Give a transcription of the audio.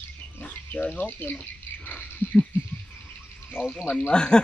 Chơi hốt vậy mà. Đồ của mình mà.